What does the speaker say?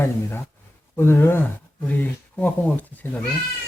입니다. 오늘은 우리 콩알콩알티 채널에